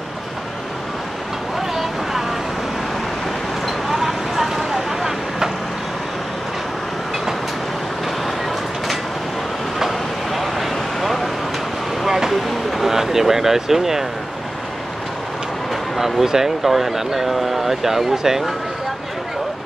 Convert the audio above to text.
Chị bạn đợi xíu nha. Buổi sáng coi hình ảnh ở chợ buổi sáng.